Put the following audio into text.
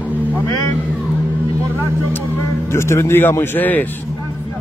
Amén. Y por Lacho, por ver. Dios te bendiga, Moisés.